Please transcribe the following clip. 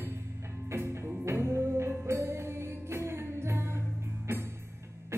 A world breaking down.